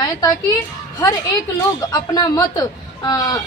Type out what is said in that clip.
ताकि हर एक लोग अपना मत।